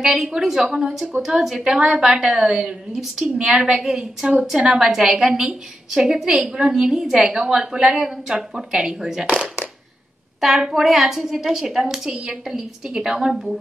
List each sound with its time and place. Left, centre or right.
0.0 s a woman's voice: centre
10.4 s a woman's voice: centre